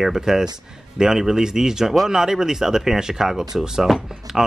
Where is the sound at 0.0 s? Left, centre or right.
Centre.